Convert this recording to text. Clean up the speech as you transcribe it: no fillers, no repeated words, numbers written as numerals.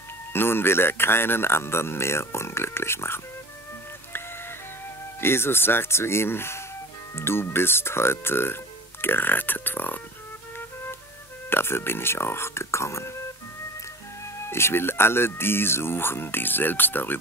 Nun will er keinen anderen mehr unglücklich machen. Jesus sagt zu ihm: Du bist heute gerettet worden. Dafür bin ich auch gekommen. Ich will alle die suchen, die selbst darüber